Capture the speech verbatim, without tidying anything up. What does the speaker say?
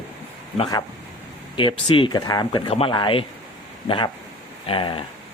นะครับ FC กระถามกันเข้ามาหลาย นะครับอ่า